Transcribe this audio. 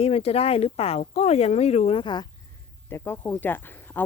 นี่มันจะได้หรือเปล่าก็ยังไม่รู้นะคะ แต่ก็คงจะเอา